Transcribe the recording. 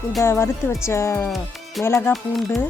இந்த வறுத்து வச்ச மிளகாய், பூண்டு.